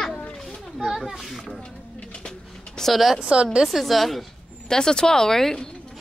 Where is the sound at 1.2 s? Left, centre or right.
Centre.